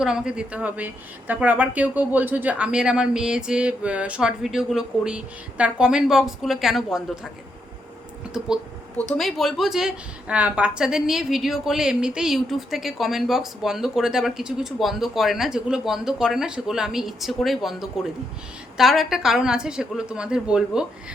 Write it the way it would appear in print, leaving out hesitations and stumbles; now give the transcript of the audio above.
আমাকে দিতে হবে। তারপর আবার কেউ কেউ বলছো যে আমি আর আমার মেয়ে যে শর্ট ভিডিওগুলো করি তার কমেন্ট বক্সগুলো কেন বন্ধ থাকে। তো প্রথমেই বলবো যে বাচ্চাদের নিয়ে ভিডিও করলে এমনিতেই ইউটিউব থেকে কমেন্ট বক্স বন্ধ করে দেয়, আবার কিছু কিছু বন্ধ করে না। যেগুলো বন্ধ করে না সেগুলো আমি ইচ্ছে করেই বন্ধ করে দিই। তারও একটা কারণ আছে, সেগুলো তোমাদের বলবো।